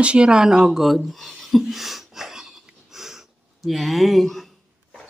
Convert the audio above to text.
Nasira na agad. Yan.